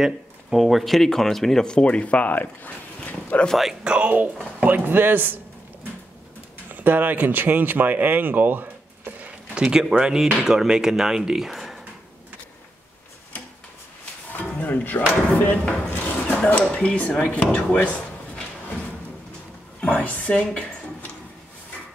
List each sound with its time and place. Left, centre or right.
0.0 s speech: centre; by 3.4 s left
3.8 s speech: centre
4.6 s speech: right
6.7 s speech: right
9.6 s speech: centre
14.6 s a woman's voice: left
19.8 s a woman's voice: left